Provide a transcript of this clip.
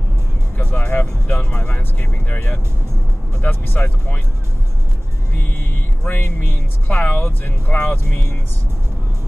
Because I haven't done my landscaping there yet. But that's besides the point. The rain means clouds, and clouds means